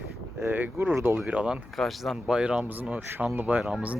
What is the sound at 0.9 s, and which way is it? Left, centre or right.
Speech, right.